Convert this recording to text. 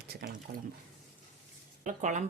வச்சுக்கலாம். குழம்பு.